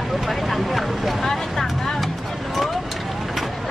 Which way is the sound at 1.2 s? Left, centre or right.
Centre.